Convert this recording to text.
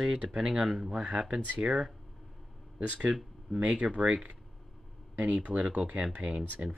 Depending on what happens here, this could make or break any political campaigns in